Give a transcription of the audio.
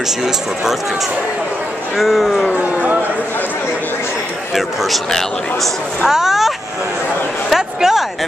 Use for birth control. Ooh. Their personalities. Ah, that's good.